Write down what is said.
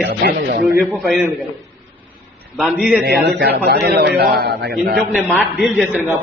నువ్వు చెప్పు ఫైనల్ గా. దాన్ని తీసేసి అది వచ్చిన నేను చాలా 10 బాధల్లో 20 ఉన్నా నాగేంద్ర. ఇంకొక నేను మాట డీల్ చేశాను కాబట్టి.